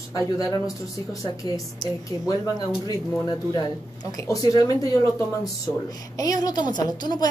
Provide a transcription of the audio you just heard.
Ayudar a nuestros hijos a que vuelvan a un ritmo natural. O si realmente ellos lo toman solo. Ellos lo toman solo. Tú no puedes.